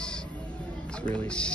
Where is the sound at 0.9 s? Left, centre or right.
Centre.